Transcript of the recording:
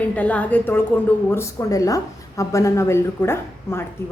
ಎಲ್ಲ ಹಾಗೆ ತೊಳ್ಕೊಂಡು ಒರೆಸ್ಕೊಂಡೆಲ್ಲ ಹಬ್ಬನ ನಾವೆಲ್ಲರೂ ಕೂಡ ಮಾಡ್ತೀವಿ.